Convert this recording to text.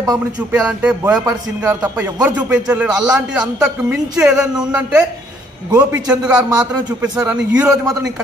బాబుని చూపించాలంటే బోయపాటి సీన్ గారు తప్ప ఎవరు చూపించలేరు. అలాంటి అంతకు మించి ఏదైనా ఉందంటే గోపీచంద్ గారు మాత్రమే చూపిస్తారని ఈ రోజు మాత్రం నేను.